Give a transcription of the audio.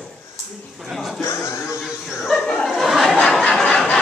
And he's taking real good care of it.